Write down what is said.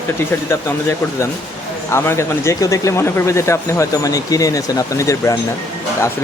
একটা T shirt যদি আপনি অন্য জায়গায় করতে যান, আমার কাছে মানে যে কেউ দেখলে মনে করবে যে এটা আপনি হয়তো মানে কিনে এনেছেন, আপনার নিজের ব্র্যান্ড না আসলে।